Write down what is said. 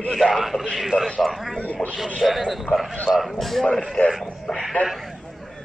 إلى عندك شي درسة ومسوساك ومكرفصاك ومرداك ومحناك.